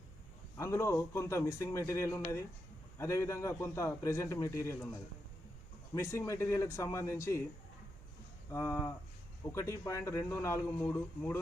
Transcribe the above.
అందులో కొంత missing material ఉన్నది, అదేవిధంగా కొంత ప్రెజెంట్ మెటీరియల్ ఉన్నది. మిస్సింగ్ మెటీరియల్కి సంబంధించి 1.243 3.